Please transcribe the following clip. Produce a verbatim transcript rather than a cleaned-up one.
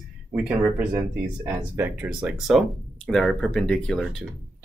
We can represent these as vectors like so, that are perpendicular to.